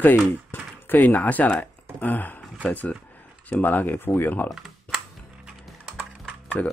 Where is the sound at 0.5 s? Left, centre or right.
Left.